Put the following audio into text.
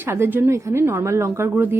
স্বাদের জন্য এখানে নর্মাল লঙ্কার গুঁড়ো দিয়ে।